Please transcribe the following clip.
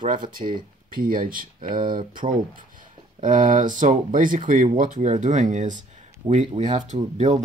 Gravity pH probe. So basically what we are doing is we have to build